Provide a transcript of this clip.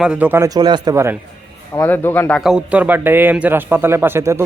আমাদের দোকানে চলে আসতে পারেন। আমাদের দোকান ঢাকা উত্তর বাড্ডা AMZ হাসপাতালের পাশে। তেঁতুল।